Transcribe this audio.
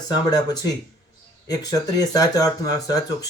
સાંભળ્યા પછી એક ક્ષત્રિય સાચા અર્થમાં સાચો.